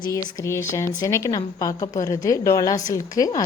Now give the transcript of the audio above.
GS creations. இன்றைக்கி நம்ம பார்க்க போகிறது டோலா சில்க்கு.